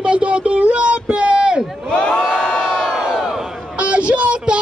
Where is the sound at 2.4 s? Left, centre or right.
Centre.